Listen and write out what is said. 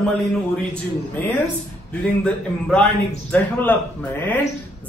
In origin means during the embryonic development.